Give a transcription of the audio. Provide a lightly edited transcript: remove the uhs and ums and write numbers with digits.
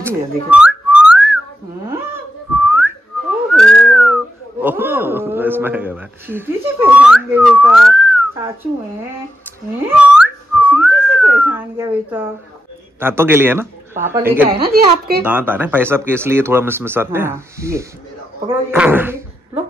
देखो। इसमें है। सीटी से पहचान गए बेटा, चाचू हैं, सीटी से पहचान गया बेटा। दांतों के लिए है ना, पापा लेके आए ना जी आपके दांत आ रहे हैं भाई साहब के, इसलिए थोड़ा मिस मिस आते हैं। हाँ, ये पकड़ो, ये लो।